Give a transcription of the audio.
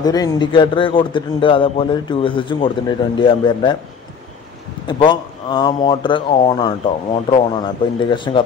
അതൊരു ഇൻഡിക്കേറ്റർ കൊടുത്തിട്ടുണ്ട്, അതേപോലെ ഒരു 2 വേ സ്വിച്ചും കൊടുത്തിട്ടുണ്ട് 20 ആമ്പിയറിന്റെ. ഇപ്പോൾ ആ മോട്ടർ ഓണാണ് കേട്ടോ, മോട്ടർ ഓണാണ്. അപ്പോൾ ഇൻഡിക്കേഷൻ.